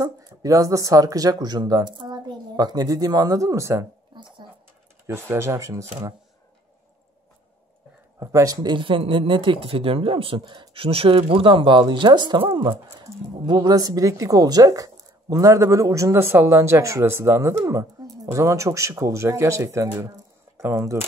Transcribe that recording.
Biraz da sarkacak ucundan. Olabilir. Bak ne dediğimi anladın mı sen? Nasıl? Göstereceğim şimdi sana. Bak ben şimdi Elif'e ne teklif ediyorum biliyor musun? Şunu şöyle buradan bağlayacağız, tamam mı? Bu burası bileklik olacak. Bunlar da böyle ucunda sallanacak şurası da, anladın mı? O zaman çok şık olacak gerçekten diyorum. Tamam dur.